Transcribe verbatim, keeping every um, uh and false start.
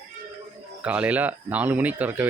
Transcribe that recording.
காலையில் நாலு மணிக்கு திறக்க.